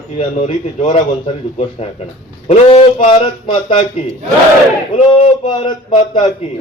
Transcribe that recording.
ಅನ್ನೋ ರೀತಿ ಜೋರಾಗಿ ಒಂದ್ಸರಿ ಘೋಷಣೆ ಹಾಕೋಣ. ಬೋಲೋ ಭಾರತ್ ಮಾತಾ ಕಿ, ಬೋಲೋ ಭಾರತ್ ಮಾತಾ ಕಿ.